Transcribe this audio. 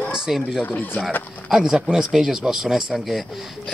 Semplice da utilizzare, anche se alcune specie possono essere anche